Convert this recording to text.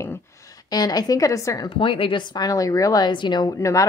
And I think at a certain point, they just finally realized, you know, no matter